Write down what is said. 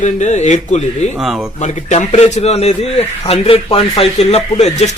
Air cool ఇది. మనకి temperature అనేది 100.5 కి వెళ్ళినప్పుడు అడ్జస్ట్.